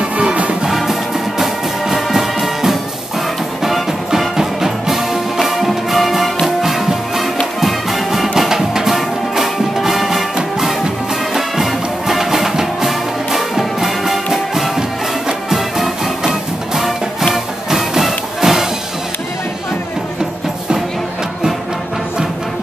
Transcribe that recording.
(no speech)